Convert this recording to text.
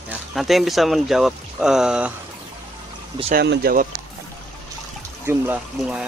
Ya, nanti yang bisa menjawab jumlah bunga.